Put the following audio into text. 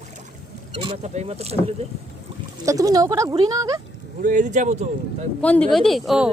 এই মাথাটা ফেলে দে। তা তুমি নৌকাটা ঘুরি না আগে? ঘুরে এদিকে যাবো তো। কোন দিক? ওই দিক? ও।